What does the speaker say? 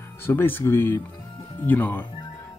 So basically, you know,